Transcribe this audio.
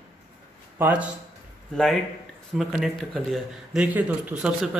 5 light इसमें connect कर लिया है। देखिए दोस्तों, सबसे पहले।